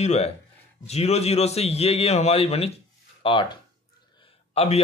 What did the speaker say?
0 है, 0 0 से ये गेम हमारी बनी 8। अब।